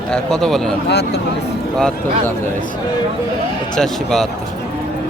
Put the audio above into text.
কত বলেন আপনি? 72 বলেছি। 72 দাম দেওয়া হয়েছে, 85 72।